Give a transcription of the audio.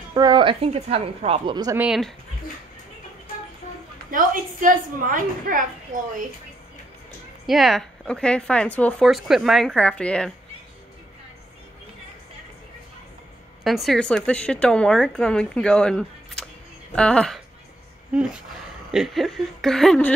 Bro, I think it's having problems. I mean... No, it says Minecraft, Chloe. Yeah, okay, fine. So we'll force quit Minecraft again. And seriously, if this shit don't work, then we can go and, go and just